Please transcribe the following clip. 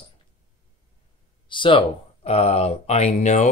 So, I know